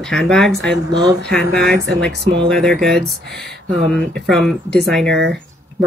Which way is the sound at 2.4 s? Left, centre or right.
Centre.